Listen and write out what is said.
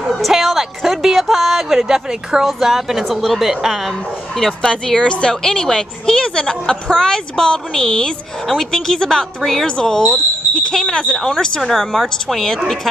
Tail that could be a pug, but it definitely curls up and it's a little bit, you know, fuzzier. So anyway, he is a prized Baldwinese, and we think he's about 3 years old. He came in as an owner surrender on March 20th because